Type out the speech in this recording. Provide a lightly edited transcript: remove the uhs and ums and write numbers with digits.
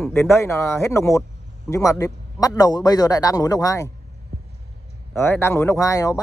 Đến đây là hết nọc 1, nhưng mà bắt đầu bây giờ lại đang nối nọc 2. Đấy, đang nối nọc 2 nó bắt.